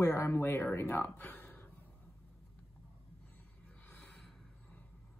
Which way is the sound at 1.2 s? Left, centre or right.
Left.